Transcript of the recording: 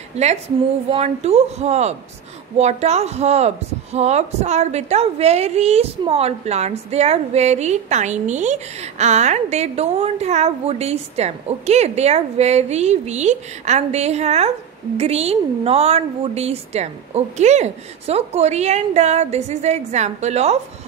Let's move on to herbs. What are herbs? Herbs are beta very small plants. They are very tiny and they don't have woody stem. Okay, they are very weak and they have green non-woody stem. Okay, so coriander, this is the example of